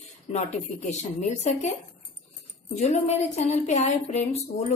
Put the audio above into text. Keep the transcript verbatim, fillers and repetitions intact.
Notification मिल सके। जो लोग मेरे चैनल पे आए फ्रेंड्स, वो लोग।